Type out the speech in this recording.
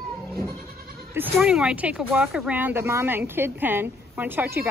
This morning when I take a walk around the mama and kid pen, I want to talk to you about